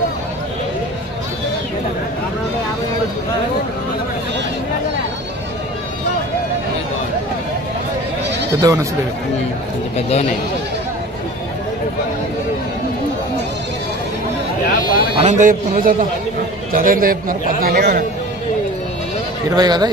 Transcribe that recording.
పెద్దగా ఉన్నాయి. కొంచెం పెద్దగా ఉన్నాయి. అన్న ఎంత చెప్తున్నారు జత? జత ఎంత చెప్తున్నారు? 14, 20 కదా?